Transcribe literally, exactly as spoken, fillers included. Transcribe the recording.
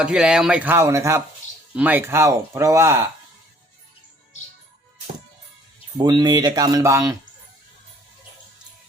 ที่แล้วไม่เข้านะครับ ไม่เข้า เพราะว่า บุญมีแต่กรรมมันบัง